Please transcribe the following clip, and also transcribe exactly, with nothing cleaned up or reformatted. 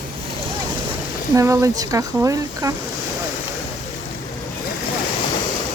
Невеличка хвилька.